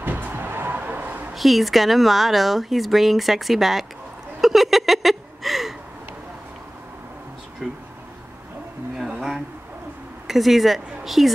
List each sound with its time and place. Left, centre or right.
0.0 s music: right
1.3 s a woman's voice: centre
4.4 s a sound: centre
7.6 s bee: centre
8.9 s a sound: centre
10.2 s speech: centre